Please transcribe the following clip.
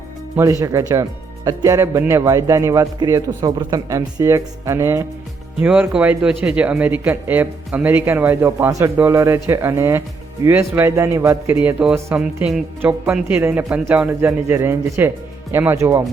મળી શકે છે. અત્યારે બંને વાયદાની વાત કરીએ તો સૌપ્રથમ એમસીએક્સ અને ન્યુયોર્ક વાયદો છે, જે અમેરિકન વાયદો 65 ડોલરે છે અને યુએસ વાયદાની વાત કરીએ તો સમથિંગ 54થી લઈને 55 હજારની જે રેન્જ છે એમાં જોવા.